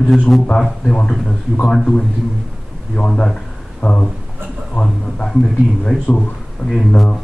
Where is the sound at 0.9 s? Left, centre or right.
Centre.